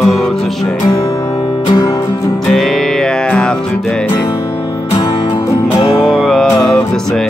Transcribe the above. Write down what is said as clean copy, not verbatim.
Of shame, day after day, more of the same.